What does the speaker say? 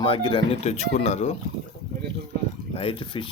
సామాగ్రి అన్నీ తెచ్చుకున్నారు. Night fish.